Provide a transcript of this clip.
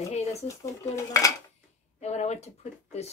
Hey, does this look good or not? And when I went to put this